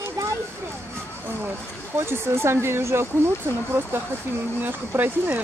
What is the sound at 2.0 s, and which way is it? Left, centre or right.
Speech, right.